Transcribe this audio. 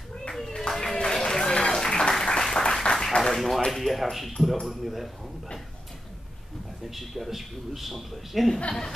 I have no idea how she's put up with me that long, but I think she's got a screw loose someplace. Anyway.